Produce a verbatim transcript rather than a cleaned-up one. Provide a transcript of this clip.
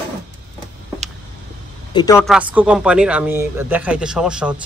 এটাও ট্রাস্কো কোম্পানির, আমি দেখাইতে সমস্যা হচ্ছে।